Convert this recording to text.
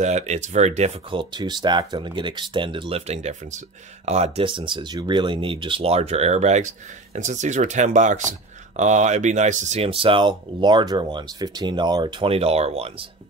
That it's very difficult to stack them to get extended lifting distances. You really need just larger airbags. And since these were 10 bucks, it'd be nice to see them sell larger ones, $15, $20 ones.